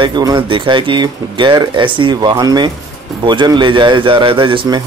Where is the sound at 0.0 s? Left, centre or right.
Centre.